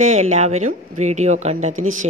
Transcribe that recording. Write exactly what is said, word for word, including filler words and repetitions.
എല്ലാവരും വീഡിയോ കണ്ടതിന് ശേഷം.